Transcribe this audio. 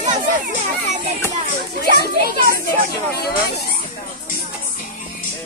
Sakin aslanım.